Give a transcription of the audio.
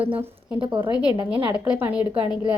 എന്റെ പുറകെ ഉണ്ടാവും. ഞാൻ അടുക്കളയിൽ പണിയെടുക്കുകയാണെങ്കിൽ.